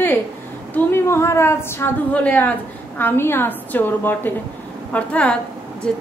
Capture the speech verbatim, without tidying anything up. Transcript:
তুমি মহারাজ সাধু হলে আজ, আমি আজ চোর বটে। অর্থাৎ যে।